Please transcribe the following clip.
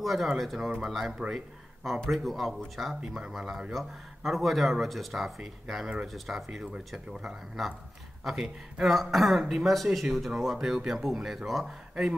ကကြတော့လဲကျွန်တော်တို့ဒီမှာ line break အော် break ကိုအောက်ကိုချပြီးမှဒီမှာလာပြီးတော့နောက်တစ်ခုကကျတော့ register fee ဒါပေမဲ့ register fee လို့ပဲချက်ပြောထားလိုက်မယ်နော်။ Okay အဲ့တော့ဒီ message ကိုကျွန်တော်တို့ကဘယ်ကိုပြန်ပို့မလဲဆိုတော့အဲ့ဒီ